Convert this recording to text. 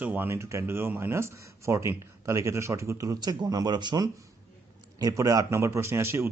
1 into 10 to the -14। তাহলে এক্ষেত্রে সঠিক উত্তর হচ্ছে গ নম্বর অপশন। এরপরে 8 নম্বর প্রশ্নে আসি।